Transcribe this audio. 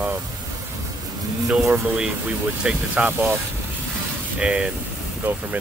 Normally we would take the top off and go from